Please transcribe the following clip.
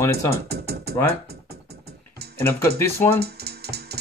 On its own, right? And I've got this one.